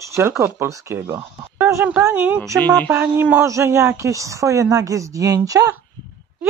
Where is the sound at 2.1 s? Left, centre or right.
Right.